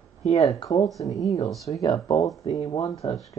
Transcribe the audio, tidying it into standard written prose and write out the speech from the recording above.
He had Colts and Eagles, so he got both the one-touch